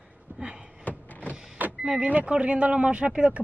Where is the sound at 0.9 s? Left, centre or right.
Left.